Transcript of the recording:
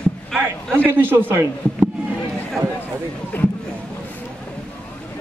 All right, let's get this show started.